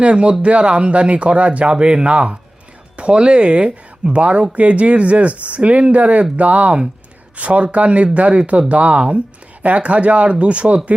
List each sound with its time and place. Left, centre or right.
0.0 s speech: right